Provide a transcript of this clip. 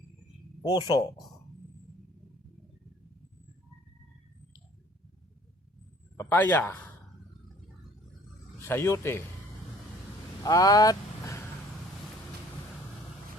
Puso. Papaya. Sayote. At